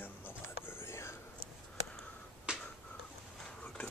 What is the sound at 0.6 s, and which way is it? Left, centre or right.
Whispering, left.